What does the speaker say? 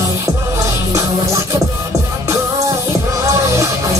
You know I like a bad, bad boy.